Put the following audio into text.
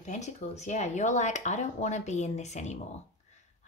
Pentacles, yeah. You're like, I don't want to be in this anymore.